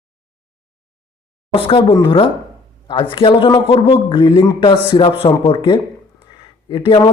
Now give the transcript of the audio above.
নমস্কার বন্ধুরা, আজকে আলোচনা করব গ্রিলিংটাস সিরাপ সম্পর্কে। এটি